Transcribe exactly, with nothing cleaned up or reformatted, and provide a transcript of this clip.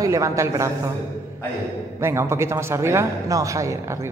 Y levanta el brazo. Venga, un poquito más arriba. No, higher, arriba.